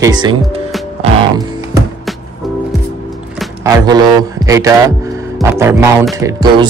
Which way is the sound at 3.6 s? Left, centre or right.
Centre.